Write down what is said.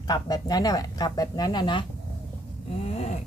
กลับแบบนั้นนะกลับแบบนั้นนะ